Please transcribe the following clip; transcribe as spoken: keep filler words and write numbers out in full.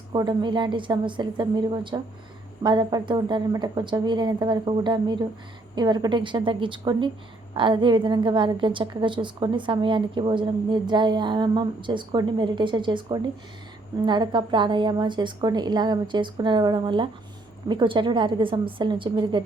కోవడం ఇలాంటి సమస్యలతో మీరు కొంచెం బాధపడుతూ ఉంటారనమాట. కొంచెం వీలైనంత వరకు కూడా మీరు మీ వరకు టెన్షన్ తగ్గించుకొని, అదేవిధంగా ఆరోగ్యం చక్కగా చూసుకొని, సమయానికి భోజనం, నిద్ర, వ్యాయామం చేసుకోండి, మెడిటేషన్ చేసుకోండి, నడక, ప్రాణాయామం చేసుకోండి. ఇలాగ మీరు చేసుకుని రావడం వల్ల మీకు వచ్చేటువంటి ఆరోగ్య సమస్యల నుంచి మీరు గట్టి.